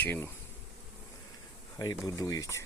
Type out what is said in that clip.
Хай будують.